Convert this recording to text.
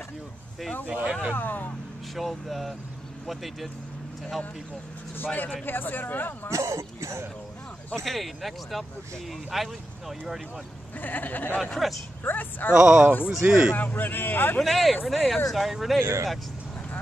View. They kind of showed what they did to help people survive. You might have to pass that around, Mark. Okay, next up would be Eileen. No, you already won. Chris. Chris. Oh, who's he? Renee, I'm sorry. Renee, you're next.